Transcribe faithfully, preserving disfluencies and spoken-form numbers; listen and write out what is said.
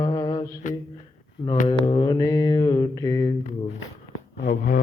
হাসি নয়নে ওঠে গো আভা।